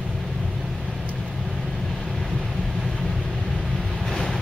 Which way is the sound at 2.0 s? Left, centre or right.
Centre.